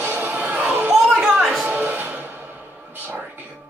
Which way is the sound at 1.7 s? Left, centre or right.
Right.